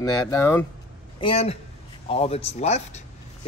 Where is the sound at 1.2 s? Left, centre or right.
Centre.